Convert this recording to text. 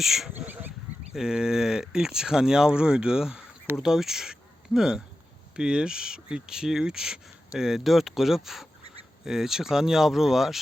İlk çıkan yavruydu. Burada 3 mü? 1, 2, 3, 4 grup çıkan yavru var.